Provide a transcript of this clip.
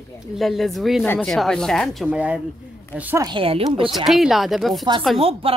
لا لا، زوينة ما شاء الله. أنتم شرحيها اليوم باش وثقيله دابا في الثقل.